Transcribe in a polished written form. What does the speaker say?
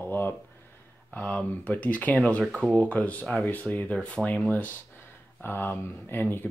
Up. But these candles are cool because obviously they're flameless, and you could